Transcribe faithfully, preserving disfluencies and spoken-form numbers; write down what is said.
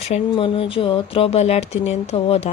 Friend Manoj throwball ಆಡ್ತೀನಿ ಅಂತ ಹೋದ.